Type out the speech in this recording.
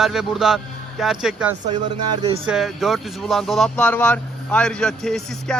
Ve burada gerçekten sayıları neredeyse 400 bulan dolaplar var. Ayrıca tesis.